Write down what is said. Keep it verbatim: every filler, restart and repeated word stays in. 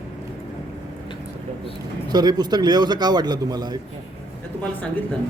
Sir, हे पुस्तक लिहावंसं का वाटलं तुम्हाला? ते तुम्हाला सांगितलं ना.